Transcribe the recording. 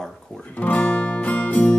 Chord.